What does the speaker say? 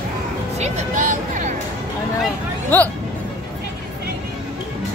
She's a thug. Look at her. I know. Look.